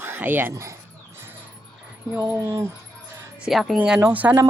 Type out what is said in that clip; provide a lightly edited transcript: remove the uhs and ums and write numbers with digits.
Ayan. Yung si aking ano, sana.